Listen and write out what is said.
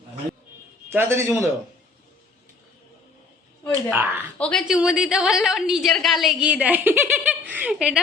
তাড়াতাড়ি চুমু দাও। ওই দেখ, ওকে চুমু দিতে বললে ও নিজের গাল এগিয়ে দেয়। এটা।